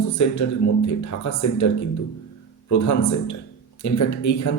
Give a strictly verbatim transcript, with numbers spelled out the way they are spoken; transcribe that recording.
সেন্টারের মধ্যে ঢাকা সেন্টার কিন্তু প্রধান centre. In fact এইখান।